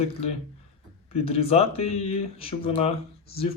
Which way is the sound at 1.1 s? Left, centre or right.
Centre.